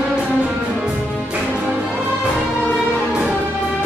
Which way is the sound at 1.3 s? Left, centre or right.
Centre.